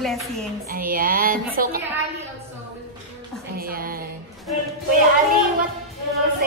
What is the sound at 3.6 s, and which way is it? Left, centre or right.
Speech, right.